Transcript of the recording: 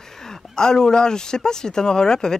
Alola, je sais pas si les Tanois Alola peuvent être